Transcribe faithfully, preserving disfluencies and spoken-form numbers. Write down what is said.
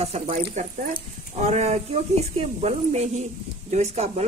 Survive करता है। और क्योंकि इसके बल्ब में ही जो इसका बल्ब।